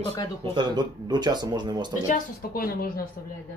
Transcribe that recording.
Какая духовка. Ну, скажем, до часа можно его оставлять. До часа спокойно можно оставлять, да.